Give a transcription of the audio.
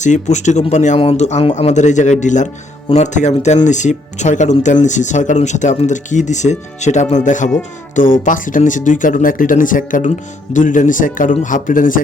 পুষ্টি কোম্পানি আমাদের এই জায়গায় ডিলার, ওনার থেকে আমি তেল নিছি, 6 কার্টুন তেল নিছি। 6 কার্টুন সাথে আপনাদের কি দিছে সেটা আপনাদের দেখাবো। তো 5 লিটার নিচে 2 কার্টুন, 1 লিটার নিচে 1 cartoon, 2 litre নিচে 1 cartoon, half litre নিচে।